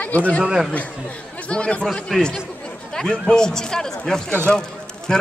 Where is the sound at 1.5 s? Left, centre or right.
Left.